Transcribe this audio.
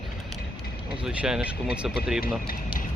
Ну, звичайно ж, кому це потрібно.